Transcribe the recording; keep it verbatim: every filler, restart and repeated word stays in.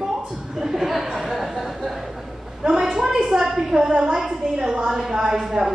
Fault? No, my twenties sucked because I liked to date a lot of guys that